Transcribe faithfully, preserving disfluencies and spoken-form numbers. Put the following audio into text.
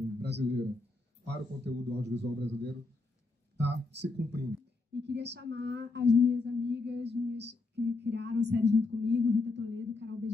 Brasileira para o conteúdo audiovisual brasileiro está se cumprindo. E queria chamar as minhas amigas, minhas que criaram a série junto comigo, Rita Toledo, Carol.